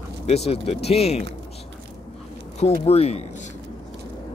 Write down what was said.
This is the team's Cool Breeze.